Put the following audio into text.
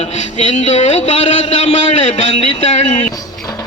ಎಂದು ಬರದ ಮಳೆ ಬಂದಿತಣ್ಣ.